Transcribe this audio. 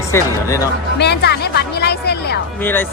เส้นเหรอเนี่ยเนาะ แม่นจ้า ในบัตรมีลายเซ็นแล้ว มีลาย